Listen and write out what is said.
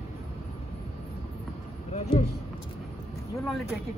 Rajesh, you'll only take it.